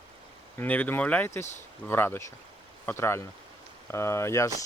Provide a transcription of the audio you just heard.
Не відмовляйтесь в радощах. От реально. Я ж.